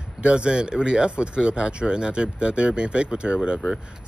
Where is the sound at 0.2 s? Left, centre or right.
Right.